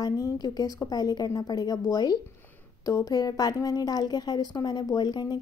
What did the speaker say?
पानी, क्योंकि इसको पहले करना पड़ेगा बॉईल। तो फिर पानी वानी डाल के खैर इसको मैंने बॉईल करने।